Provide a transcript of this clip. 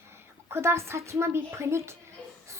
O kadar saçma bir panik.